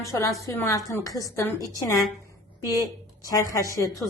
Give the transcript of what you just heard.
Olan suyumun altını kıstım. İçine bir çay kaşığı tuz.